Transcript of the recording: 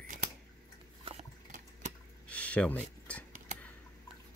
Shellmate.